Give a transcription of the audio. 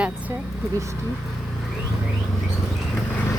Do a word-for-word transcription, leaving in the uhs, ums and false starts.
আছে বৃষ্টি।